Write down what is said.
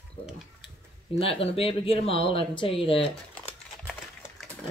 Well, you're not going to be able to get them all, I can tell you that.